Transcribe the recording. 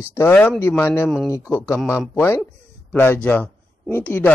Sistem di mana mengikut kemampuan pelajar. Ini tidak.